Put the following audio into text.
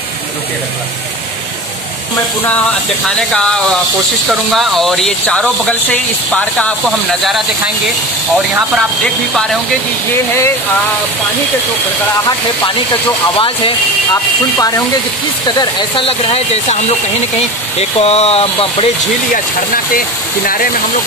मैं पुनः दिखाने का कोशिश करूंगा और ये चारों बगल से इस पार का आपको हम नज़ारा दिखाएंगे। और यहाँ पर आप देख भी पा रहे होंगे कि ये है पानी का जो गड़गड़ाहट है, पानी का जो आवाज़ है, आप सुन पा रहे होंगे कि किस कदर ऐसा लग रहा है जैसा हम लोग कहीं ना कहीं एक बड़े झील या झरना के किनारे में हम लोग।